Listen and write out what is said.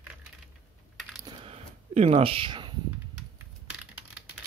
И наш.